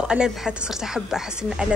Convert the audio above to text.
ألذ، حتى صرت أحبه، أحس إنه ألذ.